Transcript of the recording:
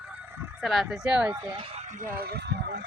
चला, आता जेवायचं आहे, जेवायला बसणार आहे.